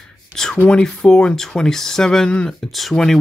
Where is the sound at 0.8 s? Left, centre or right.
Centre.